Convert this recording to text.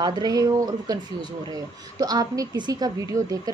रहे हो और कंफ्यूज हो रहे हो। तो आपने किसी का वीडियो देखकर।